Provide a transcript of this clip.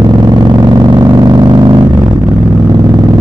(no speech)